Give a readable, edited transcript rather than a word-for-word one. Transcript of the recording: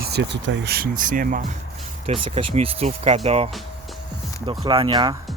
Widzicie, tutaj już nic nie ma. To jest jakaś miejscówka do chlania.